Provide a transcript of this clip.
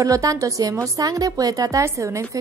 Por lo tanto, si vemos sangre puede tratarse de una infección.